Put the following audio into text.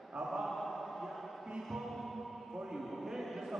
About young people for you, okay? Just a